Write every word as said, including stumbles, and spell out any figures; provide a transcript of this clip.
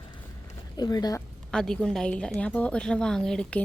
ഇവിടെ അധികം ഉണ്ടായില്ല. ഞാൻ അപ്പോൾ ഒരെണ്ണം വാങ്ങിയെടുക്കുകയും.